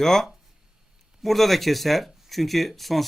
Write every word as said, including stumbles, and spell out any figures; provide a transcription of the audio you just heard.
Burada da keser. Çünkü son.